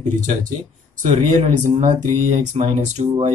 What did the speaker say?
பிரிச்சாச்சு. So real values என்ன? 3x minus 2y.